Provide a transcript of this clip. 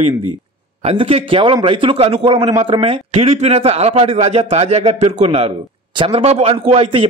అందుకే కేవలం రైతులకు అనుకూలమని మాత్రమే టీడీపీ నేత ఆలపాటి రాజా తాజాగా పేర్కొన్నారు. చంద్రబాబు అనుకో అయితే.